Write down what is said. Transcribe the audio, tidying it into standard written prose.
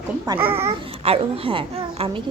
পানি। আর ও হ্যাঁ, আমি।